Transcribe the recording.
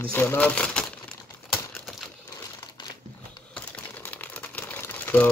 This one up. So